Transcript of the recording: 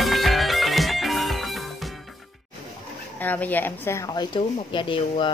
Bây giờ em sẽ hỏi chú một vài điều.